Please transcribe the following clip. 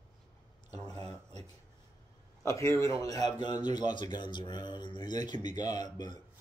I don't have, like, up here we don't really have guns. There's lots of guns around, and they can be got, but.